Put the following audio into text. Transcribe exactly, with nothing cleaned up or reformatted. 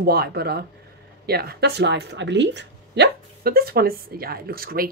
Why, but uh, yeah, that's life, I believe. Yeah, but this one is, yeah, it looks great.